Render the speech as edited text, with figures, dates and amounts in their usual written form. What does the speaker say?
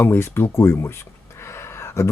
І спілкуємось.